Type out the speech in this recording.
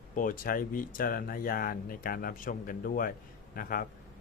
โปรดใช้วิจารณญาณในการรับชมกันด้วยนะครับ